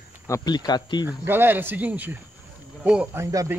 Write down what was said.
Aplicativo. Galera, é o seguinte. Pô, ainda bem.